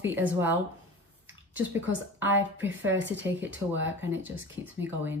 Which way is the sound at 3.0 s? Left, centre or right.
Right.